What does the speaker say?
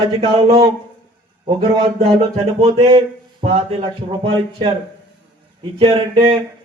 మధ్యకాలంలో ఉగ్రవాదాలు చనిపోతే 10 లక్షల రూపాయలు ఇచ్చారంటే.